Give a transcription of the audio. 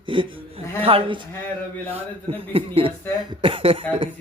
হ্যাঁ, রবিউল আমাদের জন্য বিচি নিয়ে আসছে। কার বিচি?